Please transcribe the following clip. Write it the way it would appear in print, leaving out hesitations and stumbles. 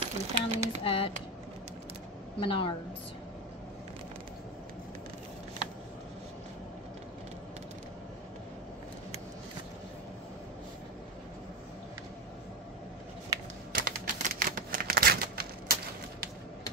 We found these at Menards.